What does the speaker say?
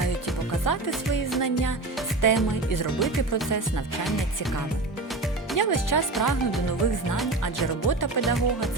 І показати свої знання з теми, і зробити процес навчання цікавим. Я весь час прагну до нових знань, адже робота педагога.